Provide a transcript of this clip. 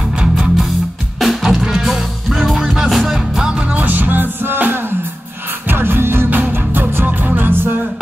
A proto milujme se a množme se, každýmu to, co unese.